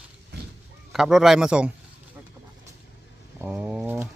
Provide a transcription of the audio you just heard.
ขับรถอะไรมาส่ง อ๋อ